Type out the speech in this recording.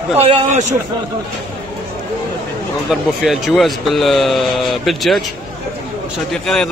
يا شوف. نضربوا فيها الجواز بالدجاج. صديقي.